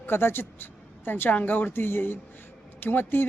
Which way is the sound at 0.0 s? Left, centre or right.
Left.